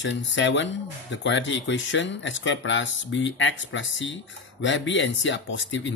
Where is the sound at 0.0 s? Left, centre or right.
Left.